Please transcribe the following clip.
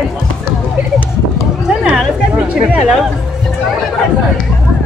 Turn around, let's get a picture of you, love.